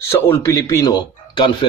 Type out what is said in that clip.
Sa All Filipino Conference.